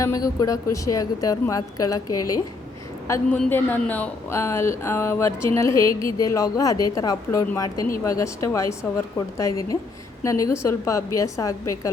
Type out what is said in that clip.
ನಮಗೂ ಕೂಡ ಖುಷಿಯಾಗುತ್ತೆ ಅವ್ರ ಮಾತುಗಳ ಕೇಳಿ. ಅದು ಮುಂದೆ ನಾನು ಒರ್ಜಿನಲ್ ಹೇಗಿದೆ ಲಾಗು ಅದೇ ಥರ ಅಪ್ಲೋಡ್ ಮಾಡ್ತೀನಿ. ಇವಾಗಷ್ಟೇ ವಾಯ್ಸ್ ಓವರ್ ಕೊಡ್ತಾಯಿದ್ದೀನಿ, ನನಗೂ ಸ್ವಲ್ಪ ಅಭ್ಯಾಸ ಆಗಬೇಕಲ್ಲ.